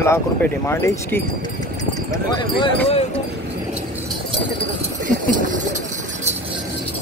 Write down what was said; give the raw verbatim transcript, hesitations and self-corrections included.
लाख रुपए डिमांड है इसकी।